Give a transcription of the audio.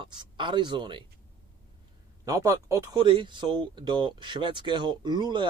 Z Arizony. Naopak odchody jsou do švédského Lulea.